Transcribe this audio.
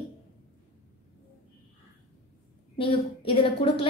நீங்கள் இதில் கொடுக்கல.